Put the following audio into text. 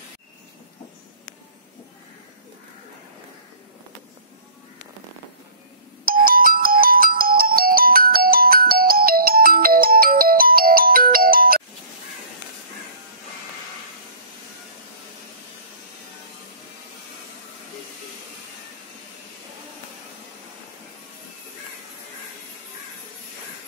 (no speech)